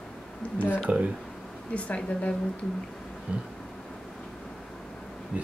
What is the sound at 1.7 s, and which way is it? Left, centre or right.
Speech, left.